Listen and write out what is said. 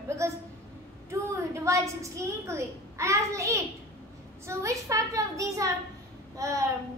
Because 2 divides 16 equally, and as well 8. So which factor of these are